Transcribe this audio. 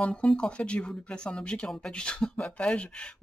Rendre compte qu'en fait j'ai voulu placer un objet qui rentre pas du tout dans ma page.